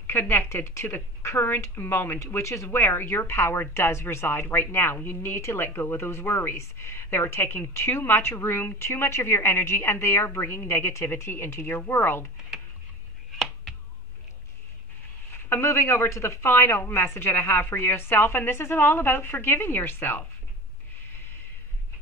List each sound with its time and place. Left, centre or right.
0.0 s a woman's voice: left
2.2 s speech: left
2.8 s a woman's voice: left
15.5 s speech: left